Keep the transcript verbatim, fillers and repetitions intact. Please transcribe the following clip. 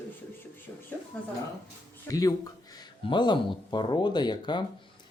Все, все, все, все, назад. Да. Глюк. Маламут — порода, яка.